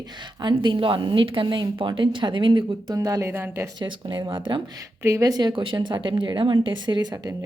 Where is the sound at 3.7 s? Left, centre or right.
Right.